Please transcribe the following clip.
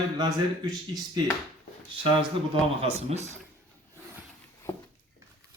Lazer 3XP şarjlı budama makasımız.